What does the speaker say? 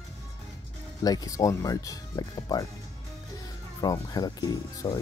like his own merch, like apart from Hello Kitty. So